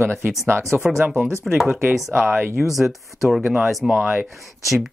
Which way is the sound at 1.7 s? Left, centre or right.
Right.